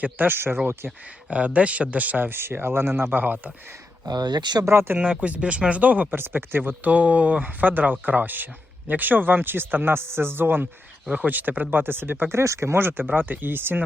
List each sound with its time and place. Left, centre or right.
0.0 s speech: right
1.3 s speech: right
3.1 s speech: right
4.6 s speech: right
5.2 s speech: right
6.1 s speech: right
12.3 s speech: right
12.7 s speech: right